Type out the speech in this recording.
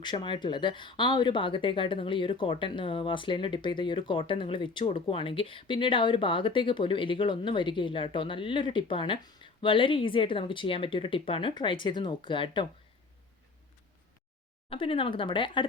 രൂക്ഷമായിട്ടുള്ളത്, ആ ഒരു ഭാഗത്തേക്കായിട്ട് നിങ്ങൾ ഈ ഒരു കോട്ടൺ വാസ്ലൈനിൽ ഡിപ്പ് ചെയ്ത ഈ ഒരു കോട്ടൺ നിങ്ങൾ വെച്ച് കൊടുക്കുവാണെങ്കിൽ പിന്നീട് ആ ഒരു ഭാഗത്തേക്ക് പോലും എലികളൊന്നും വരികയില്ല കേട്ടോ. നല്ലൊരു ടിപ്പാണ്, വളരെ ഈസി ആയിട്ട് നമുക്ക് ചെയ്യാൻ പറ്റിയൊരു ടിപ്പാണ്. ട്രൈ ചെയ്ത് നോക്കുക കേട്ടോ. അപ്പം ഇനി നമുക്ക് നമ്മുടെ അടുത്ത